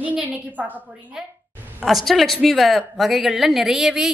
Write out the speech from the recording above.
நீங்கள் இன்னைக்கு பார்க்க போறீங்க. அஷ்டலக்ஷ்மி வகைகளில் நிறையவே.